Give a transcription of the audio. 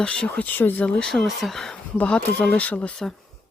Що хоч щось залишилося, багато залишилося.